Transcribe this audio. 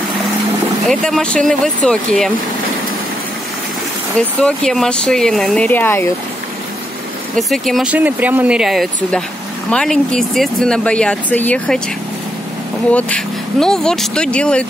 Это машины высокие. Высокие машины ныряют. Высокие машины прямо ныряют сюда. Маленькие, естественно, боятся ехать. Вот. Ну вот что делают.